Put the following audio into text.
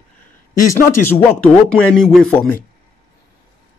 It's not his work to open any way for me.